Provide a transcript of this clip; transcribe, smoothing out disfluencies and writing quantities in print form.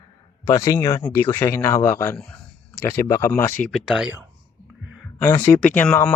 Pansin nyo, hindi ko siya hinahawakan kasi baka masipit tayo. Ang sipit niya, mga